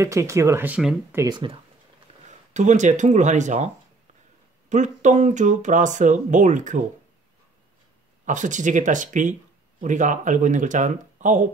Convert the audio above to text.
이렇게 기억을 하시면 되겠습니다. 두 번째 둥글환이죠. 불동주 플러스 몰규. 앞서 지적했다시피 우리가 알고 있는 글자는 아홉.